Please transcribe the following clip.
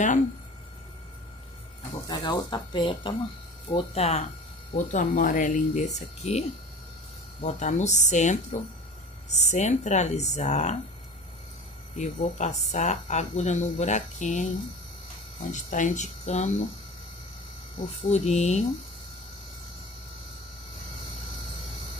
Vendo? Eu vou pegar outra pétala, outro amarelinho desse aqui, botar no centro, centralizar, e vou passar a agulha no buraquinho, onde tá indicando o furinho.